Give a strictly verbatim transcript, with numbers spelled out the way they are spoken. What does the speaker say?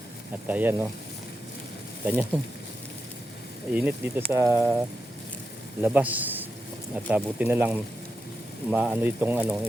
At ayan, no. Kanya init dito sa labas. At uh, buti na lang maano itong ano.